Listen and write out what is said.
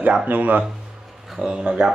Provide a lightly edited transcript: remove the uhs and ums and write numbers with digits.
Gặp nha mọi người, thường là gặp.